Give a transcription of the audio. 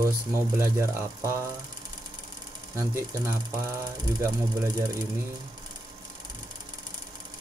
Terus mau belajar apa, nanti kenapa juga mau belajar ini.